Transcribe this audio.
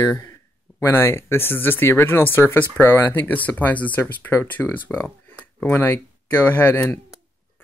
This is just the original Surface Pro, and I think this applies to the Surface Pro 2 as well. But when I go ahead and